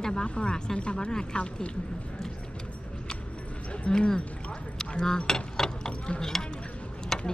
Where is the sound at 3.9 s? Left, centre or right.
Left.